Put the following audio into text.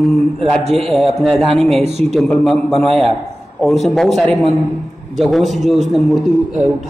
राज्य अपने राजधानी में शिव टेम्पल बनवाया और उसमें बहुत सारे जगहों से जो उसने मूर्ति उठा।